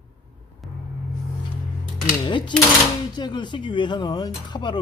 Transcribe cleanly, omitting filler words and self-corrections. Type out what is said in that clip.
예, 엣지 잭을 쓰기 위해서는 카바를.